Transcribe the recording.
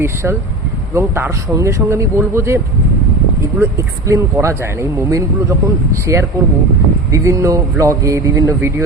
Special. এবং তার সঙ্গে সঙ্গে আমি বলবো যে এগুলো এক্সপ্লেন করা যায় না। এই মোমেন্টগুলো যখন শেয়ার করব বিভিন্ন ব্লগে, বিভিন্ন ভিডিও।